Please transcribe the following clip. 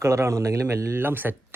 കളറാണെന്നുണ്ടെങ്കിലും എല്ലാം സെറ്റ്.